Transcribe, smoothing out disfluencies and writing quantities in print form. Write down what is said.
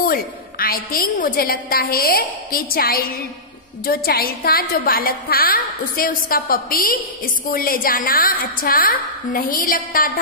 I think, मुझे लगता है कि चाइल्ड, जो चाइल्ड था, जो बालक था, उसे उसका पपी स्कूल ले जाना अच्छा नहीं लगता था।